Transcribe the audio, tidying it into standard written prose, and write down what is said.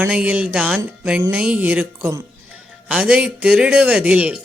பானையில்தான் வெண்ணெய் இருக்கும். அதை திருடுவதில்.